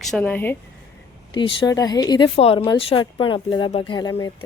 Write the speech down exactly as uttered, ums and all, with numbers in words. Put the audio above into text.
आहे, T shirt आहे. इथे फॉर्मल शर्ट पण आपल्याला बघायला मिळते.